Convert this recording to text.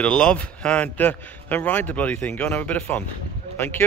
Bit of love and ride the bloody thing. Go and have a bit of fun. Thank you.